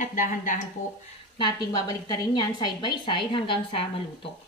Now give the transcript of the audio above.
At dahan-dahan po nating babaliktarin yan side by side hanggang sa maluto.